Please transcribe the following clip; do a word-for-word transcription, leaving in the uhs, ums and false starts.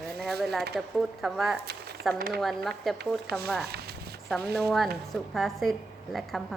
นะคะเวลาจะพูดคำว่าสำนวนมักจะพูดคำว่า สำนวน สุภาษิตและคำ